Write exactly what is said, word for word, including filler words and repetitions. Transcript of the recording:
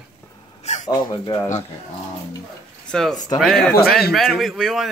Oh my god. Okay. Um. So Stop. Brandon, Brandon, Brandon, we, we want.